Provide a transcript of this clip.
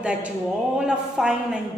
That you all are fine and